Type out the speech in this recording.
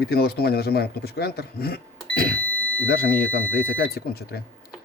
Війти в налаштування, нажимаємо кнопочку Enter. І держимо її там, здається, 5 секунд чи 3.